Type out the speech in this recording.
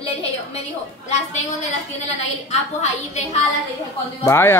Le dije yo, me dijo, las tengo donde las tiene la Nayeli. Ah, pues ahí déjalas, le dije cuando iba. Vaya.